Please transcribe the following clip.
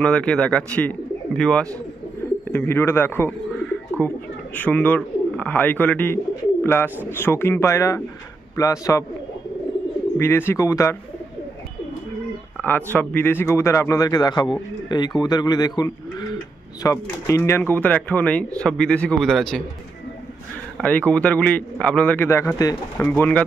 আপনাদেরকে দেখাচ্ছি ভিউয়ার্স, এই ভিডিওটা দেখো, খুব সুন্দর high quality plus শৌখিন পায়রা প্লাস সব বিদেশি কবুতর। আজ সব বিদেশি কবুতর আপনাদেরকে দেখাবো। এই কবুতরগুলি দেখুন, সব ইন্ডিয়ান কবুতর একটাও নেই, সব বিদেশি কবুতর আছে। আর এই কবুতরগুলি আপনাদেরকে দেখাতে আমি বনগাঁ।